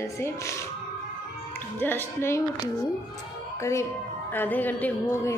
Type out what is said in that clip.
से जस्ट नहीं उठी हूँ, करीब आधे घंटे हो गए।